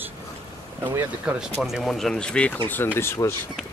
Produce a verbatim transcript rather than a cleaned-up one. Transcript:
And we had the corresponding ones on his vehicles, and this was.